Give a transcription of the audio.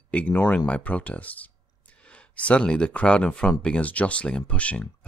ignoring my protests. Suddenly, the crowd in front begins jostling and pushing.